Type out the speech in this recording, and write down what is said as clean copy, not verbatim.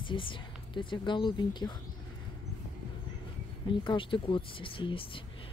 Здесь вот этих голубеньких. Они каждый год здесь есть.